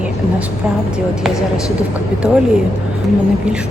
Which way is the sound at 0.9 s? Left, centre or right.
Centre.